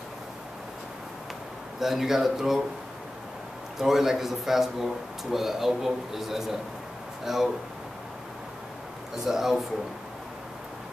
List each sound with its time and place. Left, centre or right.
1.8 s a man's voice: centre
3.7 s a man's voice: centre
9.1 s a man's voice: centre